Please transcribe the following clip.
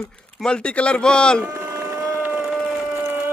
Multi colour ball.